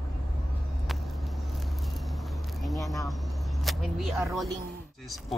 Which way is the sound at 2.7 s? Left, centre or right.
Centre.